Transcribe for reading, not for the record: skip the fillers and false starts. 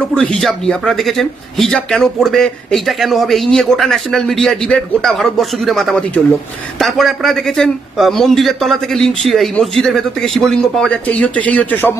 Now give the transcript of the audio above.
পুরো হিজাব নিয়ে আপনারা দেখেছেন, হিজাব কেন পড়বে, এইটা কেন হবে, এই নিয়ে গোটা national media debate, গোটা ভারতবর্ষ জুড়ে মাতামাতি চললো। তারপরে আপনারা দেখেছেন মন্দিরের তলা থেকে লিঙ্গ, এই মসজিদের ভেতর থেকে শিবলিঙ্গ পাওয়া যাচ্ছে, এই হচ্ছে সেই হচ্ছে, সব।